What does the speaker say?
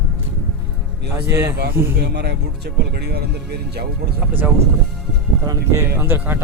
આજે ભાગરૂપે અમારે બૂટ ચપ્પલ ઘણીવાર અંદર પહેરીને જવું પડશે. આપણે જવું જ પડે, કારણ કે અંદર કાંટા.